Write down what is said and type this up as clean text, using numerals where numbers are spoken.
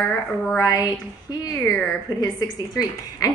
Right here, put his 63. And